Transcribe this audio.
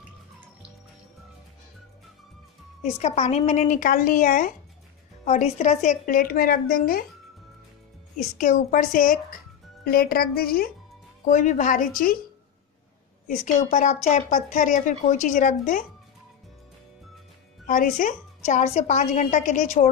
इसका पानी मैंने निकाल लिया है और इस तरह से एक प्लेट में रख देंगे। इसके ऊपर से एक प्लेट रख दीजिए, कोई भी भारी चीज़ इसके ऊपर आप चाहे पत्थर या फिर कोई चीज़ रख दें और इसे 4 से 5 घंटा के लिए छोड़।